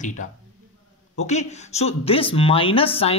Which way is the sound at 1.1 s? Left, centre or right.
Centre.